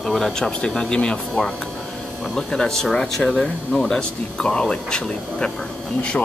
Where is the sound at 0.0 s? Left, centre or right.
Centre.